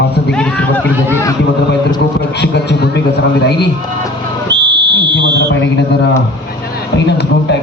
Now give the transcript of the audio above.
असं देखील सुरुवात केली जाते. इथे मात्र पाहिलं तर खूप प्रेक्षकांची भूमिका चांगली राहिली. इथे मात्र पाहिलं गेलं तर पहिलाच गुण.